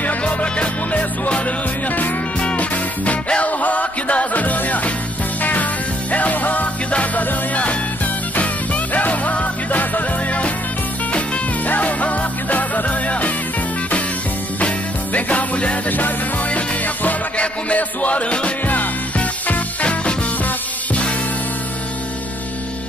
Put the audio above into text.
Minha cobra quer comer sua aranha. É o rock das aranhas. É o rock das aranhas. É o rock das aranhas. É o rock das aranhas. Vem cá, mulher, deixa de manhã, minha cobra quer comer sua aranha.